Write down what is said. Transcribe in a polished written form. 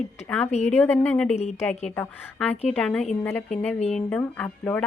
ആ വീഡിയോ തന്നെ അങ്ങ് ഡിലീറ്റ് ആക്കി കേട്ടോ. ആക്കിയിട്ടാണ് ഇന്നലെ പിന്നെ വീണ്ടും അപ്ലോഡ്.